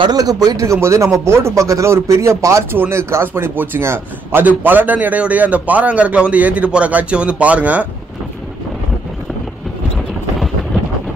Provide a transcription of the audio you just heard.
கடலுக்கு போயிட்டு இருக்கும்போது நம்ம போட்டு பக்கத்துல ஒரு பெரிய பார்ச் ஒன்று கிராஸ் பண்ணி போச்சுங்க. அது பல டன் எடையுடைய அந்த பாறாங்கற்களை வந்து ஏத்திட்டு போற காட்சியை வந்து பாருங்க.